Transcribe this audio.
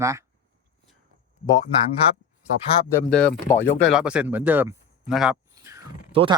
นะ เบาะหนังครับ สภาพเดิมๆเบาะยกได้100%เหมือนเดิมนะครับ ตัวถัง